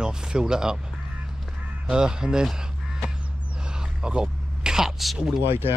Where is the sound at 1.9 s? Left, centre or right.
Centre.